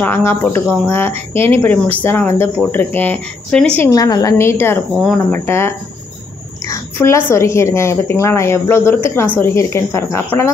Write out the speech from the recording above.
ஸ்ட்ராங்காக போட்டுக்கோங்க. ஏணிப்படி முடிச்சு தான் நான் வந்து போட்டிருக்கேன். ஃபினிஷிங்லாம் நல்லா நீட்டாக இருக்கும். நம்மகிட்ட ஃபுல்லாக சொருகிருங்க. பார்த்தீங்களா நான் எவ்வளோ தூரத்துக்கு நான் சொருகியிருக்கேன்னு பாருங்கள். அப்படின்னா தான்.